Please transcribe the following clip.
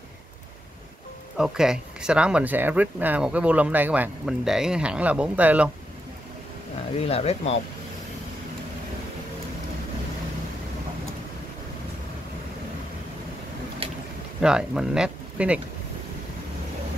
Ok, sau đó mình sẽ read một cái volume đây các bạn, mình để hẳn là 4T luôn, ghi là red 1. Rồi mình next finish.